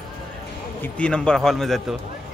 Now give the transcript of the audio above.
किती नंबर हॉलमध्ये जातो.